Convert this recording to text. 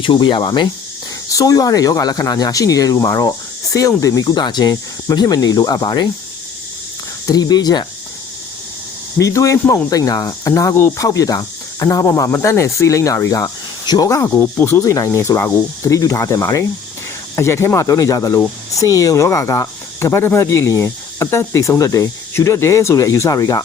ချိုးပေးရပါမယ်။ဆိုးရွားတဲ့ရောဂါလက္ခဏာများရှိနေတဲ့လူမှာတော့ဆေးရုံတင်ပြီးကုသခြင်းမဖြစ်မနေလိုအပ်ပါတယ်။သတိပေးချက်မိသွေးမှုံတိတ်တာအနာကိုဖောက်ပစ်တာအနာပေါ်မှာမတက်တဲ့ဆေးလိမ့်တာတွေကရောဂါကိုပိုဆိုးစေနိုင်တယ်ဆိုတာကိုသတိပြုထားသင့်ပါတယ်။အရက်ထဲမှာပြောနေကြသလိုစင်ရင်ရောဂါကတပတ်တစ်ပတ်ပြည့်လျင်အသက်သေဆုံးတတ်တယ်ယူတတ်တယ်ဆိုတဲ့အယူဆတွေက။